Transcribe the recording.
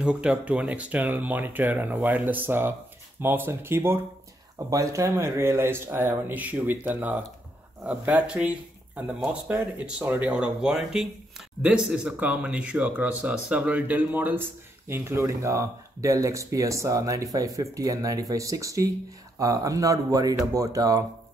Hooked up to an external monitor and a wireless mouse and keyboard. By the time I realized I have an issue with a battery and the mousepad, it's already out of warranty. This is a common issue across several Dell models, including Dell XPS 9550 and 9560. I'm not worried about